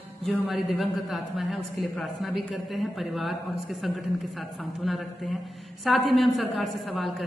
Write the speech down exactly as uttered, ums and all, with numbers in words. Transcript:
जो हमारी दिवंगत आत्मा है उसके लिए प्रार्थना भी करते हैं, परिवार और उसके संगठन के साथ सांत्वना रखते हैं। साथ ही में हम सरकार से सवाल कर।